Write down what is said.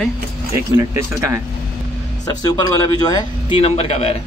एक minute, tester कहाँ है? सबसे ऊपर वाला भी जो है 3 नंबर का वायर है।